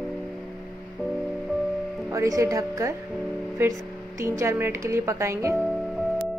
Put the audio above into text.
और इसे ढककर फिर 3-4 मिनट के लिए पकाएंगे।